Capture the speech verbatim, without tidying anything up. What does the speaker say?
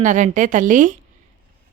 ఉన్నారంటే, తల్లి.